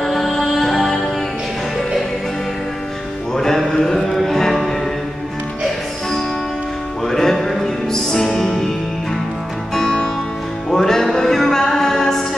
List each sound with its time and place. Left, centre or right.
0.0 s music: centre
3.3 s a sound: centre
4.3 s music: centre
7.1 s music: centre
9.8 s music: centre